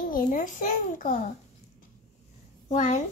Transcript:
In a circle. 1.